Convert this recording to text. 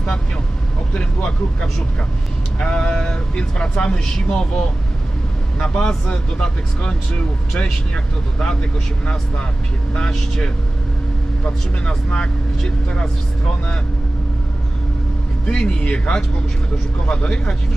Ostatnio, o którym była krótka wrzutka. Więc wracamy zimowo na bazę. Dodatek skończył wcześniej, jak to dodatek, 18:15. Patrzymy na znak, gdzie teraz w stronę Gdyni jechać, bo musimy do Żukowa dojechać i w